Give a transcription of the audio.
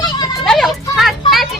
แล้วเดี๋ยวถ้าแม่กิน